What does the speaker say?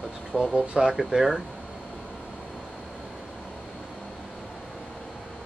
That's a 12-volt socket there.